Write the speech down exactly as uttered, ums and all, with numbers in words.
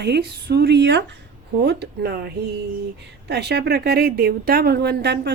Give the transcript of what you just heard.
सूर्य होत नाही. तर अशा प्रकारे देवता भगवंतांपासून.